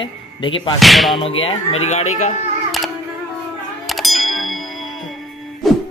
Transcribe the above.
देखिए parking mode on हो गया है मेरी गाड़ी का।